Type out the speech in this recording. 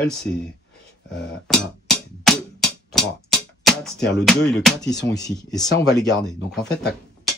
C'est 1, 2, 3, 4, c'est-à-dire le 2 et le 4, ils sont ici. Et ça, on va les garder. Donc en fait, tu as